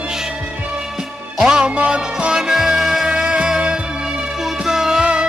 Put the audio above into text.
Aman annem bu da.